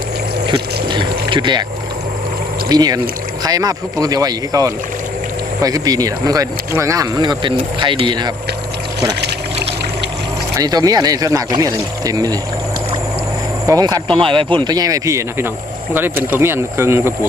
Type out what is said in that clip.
ชุดแรก ปีนี้กันไข่มาปุ๊บผมก็สิเอาไว้อีกคือเก่า ไว้คือปีนี้แหละ มันค่อยงาม มันก็เป็นไข่ดีนะครับ พุ้นน่ะ อันนี้ตัวเมียนี่ ส่วนมากตัวเมียนี่เต็มเลย พอผมคัดตัวน้อยไว้พุ้น ตัวใหญ่ไว้พี้นะพี่น้อง มันก็เลยเป็นตัวเมียเคิ่งตัวผู้